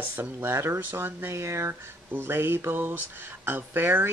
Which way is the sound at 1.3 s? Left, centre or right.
Right.